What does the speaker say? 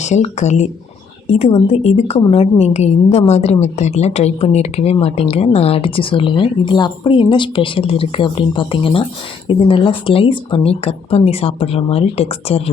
Special களி. இது வந்து இதுக்கு முன்னாடி நீங்கள் இந்த மாதிரி மெத்தடில் ட்ரை பண்ணியிருக்கவே மாட்டீங்க, நான் அடித்து சொல்லுவேன். இதில் அப்படி என்ன ஸ்பெஷல் இருக்குது அப்படின்னு பார்த்தீங்கன்னா, இது நல்லா ஸ்லைஸ் பண்ணி கட் பண்ணி சாப்பிட்ற மாதிரி டெக்ஸ்சர்.